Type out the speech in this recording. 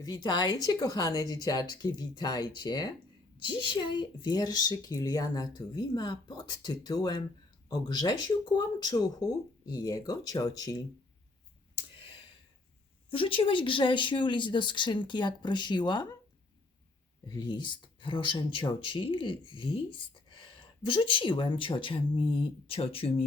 Witajcie, kochane dzieciaczki, witajcie. Dzisiaj wierszyk Juliana Tuwima pod tytułem O Grzesiu Kłamczuchu i jego cioci. Wrzuciłeś, Grzesiu, list do skrzynki, jak prosiłam? List, proszę cioci, list? Wrzuciłem, ciociu mi.